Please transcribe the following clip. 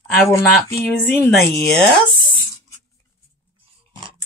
I will not be using this.